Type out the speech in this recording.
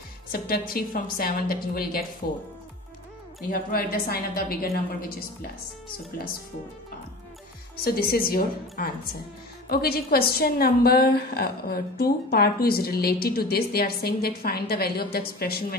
Subtract 3 from 7, that you will get 4. You have to write the sign of the bigger number, which is plus. So plus 4r. So this is your answer. Okay, question number 2, part 2 is related to this. They are saying that find the value of the expression when